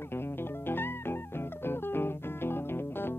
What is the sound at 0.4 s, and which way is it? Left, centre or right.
Music, left.